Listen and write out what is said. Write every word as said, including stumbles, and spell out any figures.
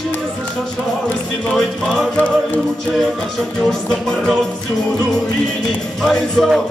За шершавой стеной тьма колючая, как шагнешь за порог, всюду иней, а из окон.